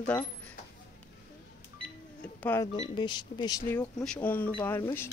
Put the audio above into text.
Da pardon, beşli yokmuş, onlu varmış.